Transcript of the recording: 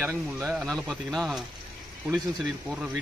இறங்க முடியல. அதனால் பார்த்தீங்கன்னா பொல்யூஷன் சர்டிஃபிகேட் போடுற.